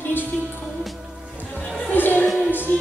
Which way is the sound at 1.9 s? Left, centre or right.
Left.